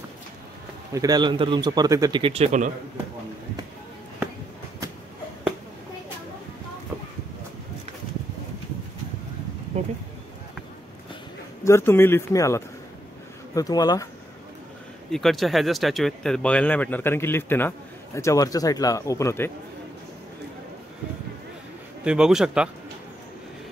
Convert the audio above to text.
इकडे आल्यानंतर तुमचं परत एकदा तिकीट चेक होणार. ओके, जर तुम्ही लिफ्टने आलात तर तुम्हाला इकडच्या ह्या ज्या स्टॅच्यू आहेत त्या बघायला नाही भेटणार, कारण की लिफ्ट आहे ना याच्या वरच्या साईडला ओपन होते. तुम्ही बघू शकता.